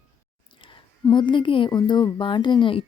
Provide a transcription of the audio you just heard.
ಮೊದಲಿಗೆ ಒಂದು ಬಾಣಲೆನ.